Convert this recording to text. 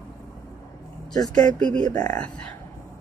Just gave BB a bath.